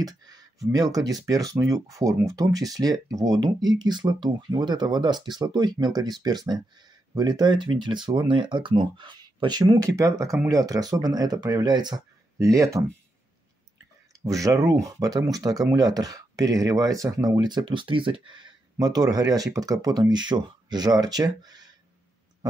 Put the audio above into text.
В мелкодисперсную форму, в том числе воду и кислоту. И вот эта вода с кислотой мелкодисперсная вылетает в вентиляционное окно. Почему кипят аккумуляторы? Особенно это проявляется летом, в жару, потому что аккумулятор перегревается, на улице плюс 30, мотор горячий, под капотом еще жарче.